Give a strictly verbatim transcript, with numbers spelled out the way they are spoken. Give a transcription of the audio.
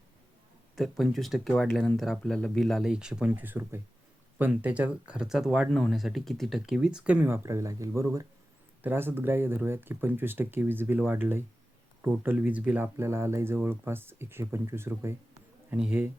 तर पंचवीस टक्के वाढल्यानंतर आपल्याला बिल आलं एकशे पंचवीस रुपये. पण त्याच्या खर्चात वाढ न होण्यासाठी किती टक्के वीज कमी वापरावी लागेल, बरोबर? तर असंच ग्राह्य धरूयात की पंचवीस टक्के वीज बिल वाढलं आहे. टोटल वीज बिल आपल्याला आलं आहे जवळपास एकशे पंचवीस रुपये आणि हे.